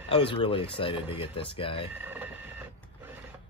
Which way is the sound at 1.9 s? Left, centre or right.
Centre.